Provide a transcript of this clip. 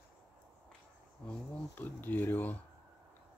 А вон тут дерево.